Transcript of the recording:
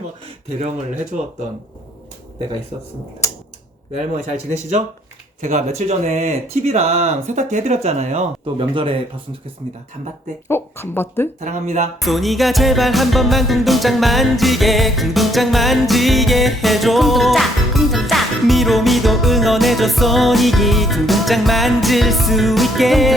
막 대령을 해주었던 때가 있었습니다. 외할머니 잘 지내시죠? 제가 며칠 전에 TV랑 세탁기 해드렸잖아요. 또 명절에 봤으면 좋겠습니다. 간바떼. 어? 간바떼? 사랑합니다. 소니가 제발 한 번만 궁둥짝 만지게, 궁둥짝 만지게 해줘. 궁둥짝 궁둥짝. 미로미도 응원해줘. 소닉이 궁둥짝 만질 수 있게.